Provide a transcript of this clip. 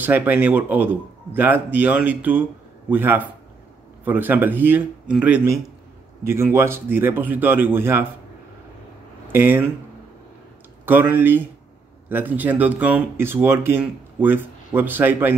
Pi Network Odoo. That's the only two we have. For example, here in README, you can watch the repository we have, and currently latinchain.com is working with website Pi